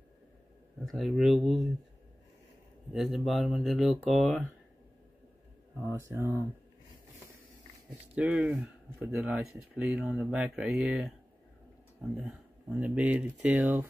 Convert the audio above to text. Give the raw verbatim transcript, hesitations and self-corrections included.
Looks like real wood. That's the bottom of the little car. Awesome. Yes, sir. I put the license plate on the back right here. On the on the bed itself.